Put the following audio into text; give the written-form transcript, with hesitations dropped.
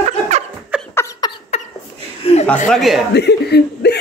हंसना क्या है?